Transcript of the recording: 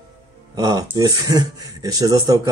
A, tu jest, jeszcze został.